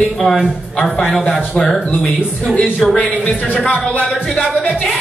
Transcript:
On our final bachelor, Luis, who is your reigning Mr. Chicago Leather 2015.